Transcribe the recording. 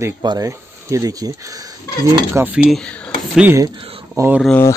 देख पा रहे हैं, ये देखिए ये काफ़ी फ्री है और।